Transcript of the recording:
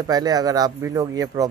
पहले अगर आप भी लोग ये प्रॉब्लम।